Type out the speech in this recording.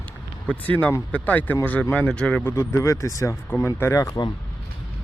По цінам питайте, може, менеджери будуть дивитися в коментарях вам.